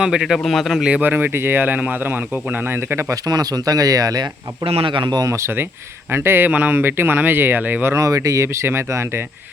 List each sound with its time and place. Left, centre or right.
0.0 s a man's voice: centre
1.0 s speech: right
3.2 s speech: right
5.0 s speech: right
5.3 s speech: right
7.9 s speech: right